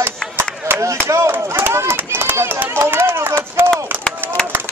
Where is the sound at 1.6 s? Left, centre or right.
Right.